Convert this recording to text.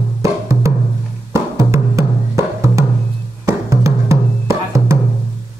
(no speech)